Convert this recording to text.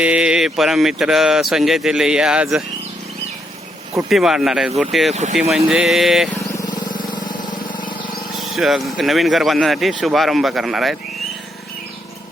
परममित्र संजय तेले हे आज खुट्टी मारणार आहेत. खुट्टी म्हणजे नवीन घर बांधण्यासाठी शुभारंभ करणार आहेत.